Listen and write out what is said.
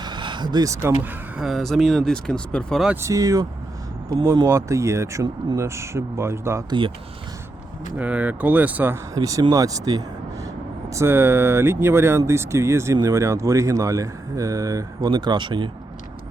Дискам. Замінені диски з перфорацією. По-моєму, АТЕ, якщо не ошибаюсь, да, АТЕ. Колеса 18. Це літній варіант дисків, є зимний варіант в оригіналі. Вони крашені.